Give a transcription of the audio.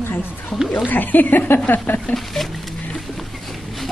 Thầy không hiểu thầy.